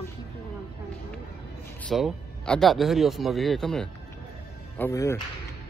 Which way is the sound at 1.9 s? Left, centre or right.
Centre.